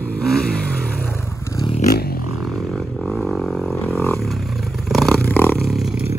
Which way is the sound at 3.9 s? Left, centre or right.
Left.